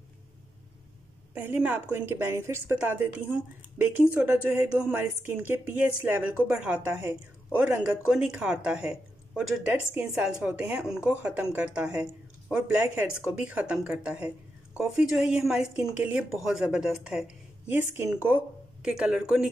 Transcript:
पहले मैं आपको इनके बेनिफिट्स बता देती हूँ। बेकिंग सोडा जो है वो हमारी स्किन के पीएच लेवल को बढ़ाता है और रंगत को निखारता है और जो dead skin cells होते हैं उनको ख़त्म करता है और ब्लैक हेड्स को भी ख़त्म करता है। कॉफ़ी जो है ये हमारी स्किन के लिए बहुत ज़बरदस्त है। ये स्किन को के कलर को।